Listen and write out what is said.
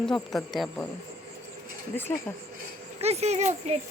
झोपतात त्या पण. दिसले का? कसे झोपले?